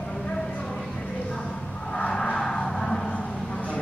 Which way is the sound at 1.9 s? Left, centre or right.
Centre.